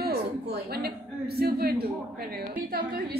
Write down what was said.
Warna silver tu. Colour. Hitam tu you.